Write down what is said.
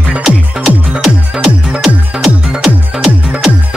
(no speech)